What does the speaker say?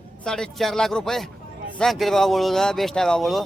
4.5 लाख रुपये सांगते बघा. वळू बेस्ट आहे बघा वळू.